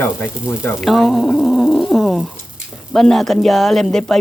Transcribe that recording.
เจ้าไปทุกมือเจ้า อ๋อ บ้านนากัญญาแหลมได้ไป